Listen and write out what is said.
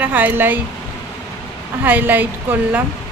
Highlight করলাম।